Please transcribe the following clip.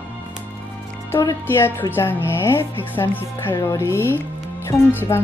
또르띠아 2장에 130칼로리, 총 지방.